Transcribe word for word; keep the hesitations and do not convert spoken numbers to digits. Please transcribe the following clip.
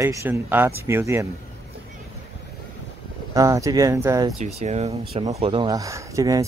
Asian Art Museum。啊，这边在举行什么活动啊？这边。